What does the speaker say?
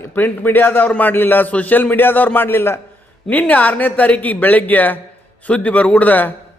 Print ಮೀಡಿಯಾದವ್ರು ಮಾಡಲಿಲ್ಲ, social ಮೀಡಿಯಾದವ್ರು ಮಾಡಲಿಲ್ಲ. ನಿನ್ನೆ 6ನೇ ತಾರೀಕಿಗೆ ಬೆಳಗ್ಗೆ ಸುದ್ದಿ ಬರ್ಗುಡ್ದ.